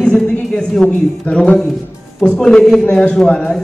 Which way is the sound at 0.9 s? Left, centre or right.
Left.